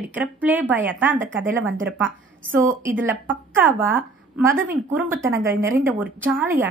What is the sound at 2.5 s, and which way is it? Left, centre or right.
A woman's voice, centre.